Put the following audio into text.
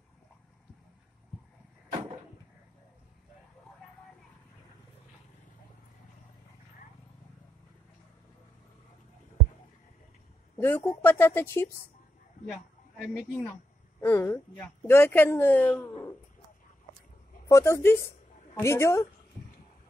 Do you cook potato chips? Yeah, I'm making now. Yeah. Do I can photos this? Video?